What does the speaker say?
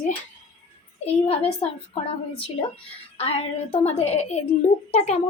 এইভাবে সার্ভ করা হয়েছিল। আর তোমাদের লুকটা কেমন?